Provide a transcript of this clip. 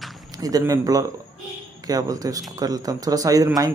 इधर मैं ब्लॉक क्या बोलते हैं उसको कर लेता हूँ थोड़ा सा, इधर माइन।